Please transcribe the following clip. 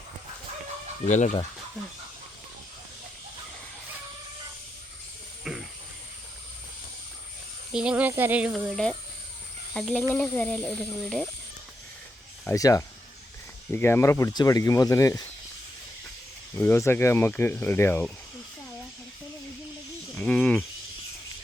ഇതല്ലേട്ടാ. ഇതിലിങ്ങനെ കയറിയൊരു വീട്, അതിലിങ്ങനെ കയറിയാൽ ഒരു വീട്. ഐഷ, ഈ ക്യാമറ പിടിച്ച് പഠിക്കുമ്പോൾ തന്നെ വ്യൂവേഴ്സൊക്കെ നമുക്ക് റെഡിയാവും.